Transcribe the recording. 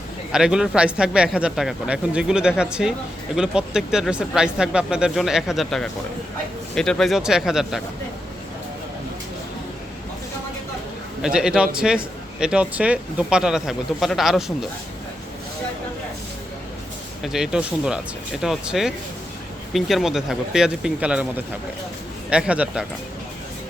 আর এগুলোর প্রাইস থাকবে 1000 টাকা করে। এখন যেগুলো দেখাচ্ছি এগুলো প্রত্যেকটা ড্রেসের প্রাইস থাকবে আপনাদের জন্য 1000 টাকা করে। এটার প্রাইস হচ্ছে 1000 টাকা। এই যে এটা হচ্ছে দোপাট্টাটা থাকবে, দোপাট্টাটা আরও সুন্দর। এই যে এটাও সুন্দর আছে। এটা হচ্ছে পিঙ্কের মধ্যে থাকবে, পেঁয়াজি পিঙ্ক কালারের মধ্যে থাকবে, 1000 টাকা।